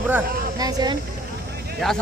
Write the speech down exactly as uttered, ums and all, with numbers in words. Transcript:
Nasaan?